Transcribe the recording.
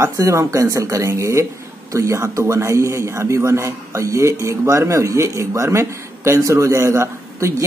से जब हम कैंसिल करेंगे तो यहाँ तो 1 है ही है, यहाँ भी 1 है, और ये एक बार में और ये एक बार में कैंसिल हो जाएगा। तो ये।